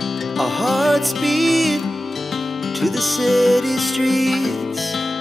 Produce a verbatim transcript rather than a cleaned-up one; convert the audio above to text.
Our hearts beat to the city streets.